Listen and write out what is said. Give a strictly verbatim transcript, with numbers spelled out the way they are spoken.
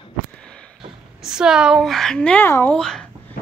So now.